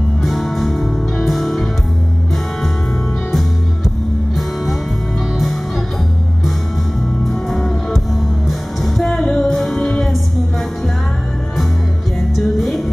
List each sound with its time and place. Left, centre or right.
0.2 s music: centre
7.2 s music: centre
9.8 s music: centre
12.4 s music: centre